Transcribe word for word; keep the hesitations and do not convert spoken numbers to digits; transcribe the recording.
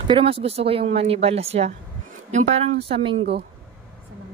Pero mas gusto ko yung manibala siya. Yung parang sa Mango.